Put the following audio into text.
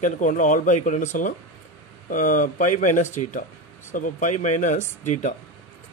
Second குவாட்ரண்ட்டில் alpha equal என்ன சொல்லலாம்? By minus theta. So அப்போ by minus theta.